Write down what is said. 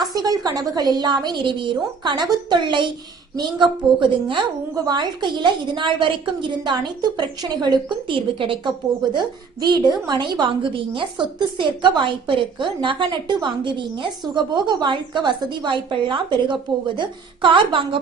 ஆசைகள் கனவுகள் எல்லாமே நிறைவேறும். கனவு தொல்லை நீங்க போகுதுங்க. உங்க வாழ்க்கையில இது நாள் வரைக்கும் இருந்த அனைத்து பிரச்சனைகளுக்கும் தீர்வு கிடைக்க போகுது. வீடு மனை வாங்குவீங்க. சொத்து சேர்க்க வாய்ப்பு இருக்கு. நகை நட்டு வாங்குவீங்க. சுகபோக வாழ்க்கை வசதி வாய்ப்பெல்லாம் பெருக போகுது. கார் வாங்க.